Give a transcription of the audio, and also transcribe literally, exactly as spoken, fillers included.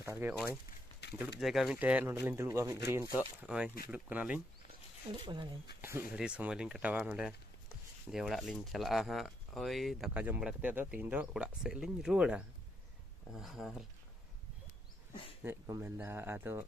ᱜᱮ ᱱᱚᱜᱼᱚᱭ ᱫᱩᱲᱩᱵ ᱡᱟᱭᱜᱟ ᱢᱤᱫᱴᱮᱡ ᱱᱚᱰᱮ ᱞᱤᱧ ᱫᱩᱲᱩᱵᱼᱟ ᱢᱤᱫ ᱜᱷᱟᱹᱲᱤ ᱱᱤᱛᱚᱜ ᱱᱚᱜᱼᱚᱭ ᱫᱩᱲᱩᱵ ᱠᱟᱱᱟᱞᱤᱧ᱾ ᱫᱩᱲᱩᱵ ᱠᱟᱱᱟᱞᱤᱧ᱾ ᱢᱤᱫ ᱜᱷᱟᱹᱲᱤ ᱥᱚᱢᱚᱭ ᱞᱤᱧ ᱠᱟᱴᱟᱣᱟ ᱱᱚᱰᱮ᱾ ᱫᱤᱭᱮ ᱚᱲᱟᱜ ᱞᱤᱧ ᱪᱟᱞᱟᱜᱼᱟ ᱦᱟᱸᱜ ᱳᱭ ᱫᱟᱠᱟ ᱡᱚᱢ ᱵᱟᱲᱟ ᱠᱟᱛᱮᱫ ᱫᱚ ᱛᱮᱦᱮᱧ ᱫᱚ ᱚᱲᱟᱜ ᱥᱮᱫ ᱞᱤᱧ ᱨᱩᱣᱟᱹᱲᱟ᱾ ᱟᱨ ᱪᱮᱫ ᱠᱚ ᱢᱮᱱᱫᱟ ᱟᱫᱚ᱾